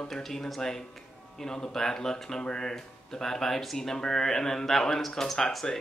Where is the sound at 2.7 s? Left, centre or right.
Centre.